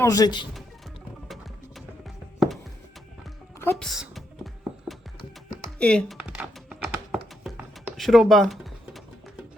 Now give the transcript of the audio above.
Użyć. Hops. I śruba.